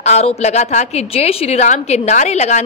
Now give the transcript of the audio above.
आरोप लगा था कि जय श्री राम के नारे लगाने।